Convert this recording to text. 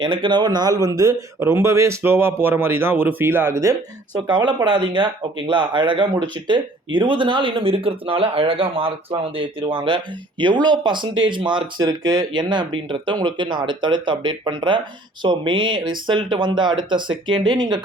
எனக்கு என்னவோ நாள் வந்து ரொம்பவே ஸ்லோவாக போகிற மாதிரி தான் ஒரு ஃபீல் ஆகுது. ஸோ கவலைப்படாதீங்க, ஓகேங்களா? அழகாக முடிச்சுட்டு 20 நாள் இன்னும் இருக்கிறதுனால அழகாக மார்க்ஸ்லாம் வந்து ஏற்றிடுவாங்க. எவ்வளோ பர்சன்டேஜ் மார்க்ஸ் இருக்குது என்ன அப்படின்றத உங்களுக்கு நான் அடுத்தடுத்து அப்டேட் பண்ணுறேன். ஸோ மே ரிசல்ட் வந்த அடுத்த செகண்டே நீங்கள்